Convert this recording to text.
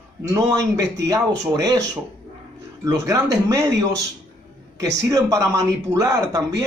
No ha investigado sobre eso. Los grandes medios que sirven para manipular también.